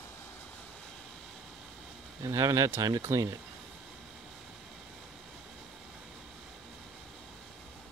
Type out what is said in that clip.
And haven't had time to clean it.